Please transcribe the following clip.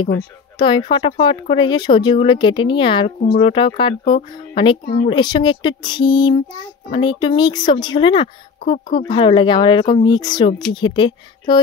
বেগুন। তো আমি ফটাফট করে যে সবজিগুলো কেটে নিয়ে আর কুমড়োটাও কাটবো। মানে কুমড়ো এর সঙ্গে একটু ছিম, মানে একটু মিক্স সবজি হলে না খুব খুব ভালো লাগে আমার এরকম মিক্স সবজি খেতে। তো।